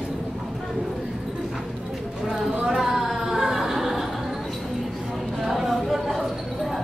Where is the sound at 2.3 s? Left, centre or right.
Centre.